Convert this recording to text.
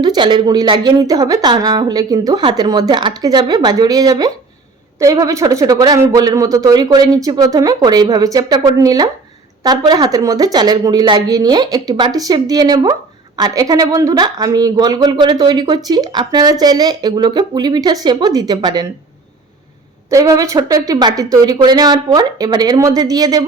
চালের গুঁড়ি লাগিয়ে নিতে হবে, তা না হলে কিন্তু হাতের মধ্যে আটকে যাবে বা জড়িয়ে যাবে। তো এইভাবে ছোট ছোট করে আমি বোলের মতো তৈরি করে নিচ্ছি। প্রথমে করে এইভাবে চেপটা করে নিলাম। তারপরে হাতের মধ্যে চালের গুঁড়ি লাগিয়ে নিয়ে একটি বাটি শেপ দিয়ে নেব। আর এখানে বন্ধুরা আমি গোল গোল করে তৈরি করছি, আপনারা চাইলে এগুলোকে পুলি পিঠার শেপও দিতে পারেন। তো এইভাবে ছোট্ট একটি বাটি তৈরি করে নেওয়ার পর এবার এর মধ্যে দিয়ে দেব।